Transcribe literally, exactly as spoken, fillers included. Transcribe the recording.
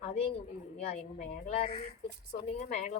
அது எங்க எங்க மேகலா சொன்னீங்கன்னா மேகலா.